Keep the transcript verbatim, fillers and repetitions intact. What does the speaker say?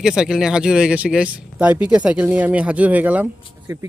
পিকে cycle নিয়ে হাজির হয়ে গেছি গাইস, তাই পিকে সাইকেল নিয়ে আমি হাজির হয়ে গেলাম আজকে।